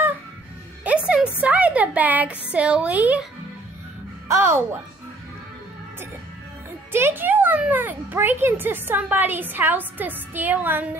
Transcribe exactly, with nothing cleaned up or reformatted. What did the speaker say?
It's inside the bag, silly. Oh. D- did you um, break into somebody's house to steal um,